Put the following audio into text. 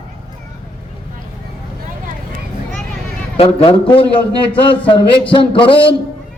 तर घरकुल योजनेचं सर्वेक्षण करून.